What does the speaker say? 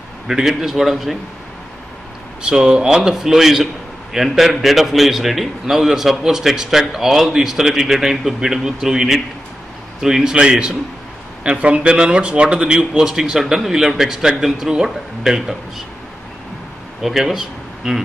Did you get this what I'm saying? So all the flow is, entire data flow is ready. Now you are supposed to extract all the historical data into BW through init, through initialization, and from then onwards, what are the new postings are done, we'll have to extract them through what? Delta. Okay, boss?